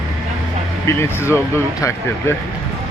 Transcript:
Bilinçsiz olduğu takdirde.